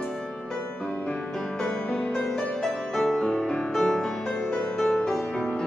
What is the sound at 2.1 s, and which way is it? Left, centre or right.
Music, centre.